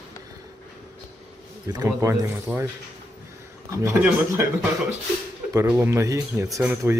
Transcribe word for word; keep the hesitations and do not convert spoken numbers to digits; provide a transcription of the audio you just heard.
Від компанії MetLife. У нього перелом ноги. Ні, це не твої.